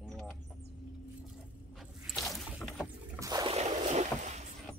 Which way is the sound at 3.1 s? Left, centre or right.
Centre.